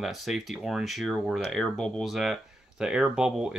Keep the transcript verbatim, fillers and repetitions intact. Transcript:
That safety orange here where the air bubble's at. The air bubble